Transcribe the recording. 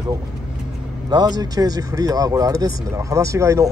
ど、 Large cage free、あ、これあれですね。なんか放し飼いの。